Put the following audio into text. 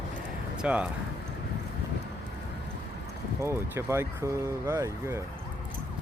자, 제 바이크가 이게.